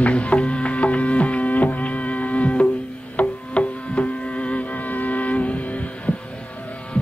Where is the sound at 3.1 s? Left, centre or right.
Left.